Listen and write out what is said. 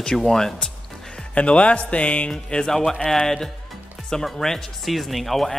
That you want. And the last thing is I will add some ranch seasoning. I will